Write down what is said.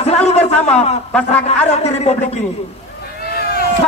Selalu bersama masyarakat adat di Republik ini.